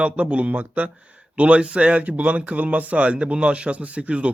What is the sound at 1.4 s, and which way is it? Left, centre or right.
Speech, right.